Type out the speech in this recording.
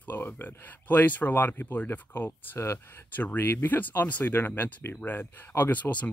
Flow of it. Plays for a lot of people are difficult to read because honestly they're not meant to be read. August Wilson.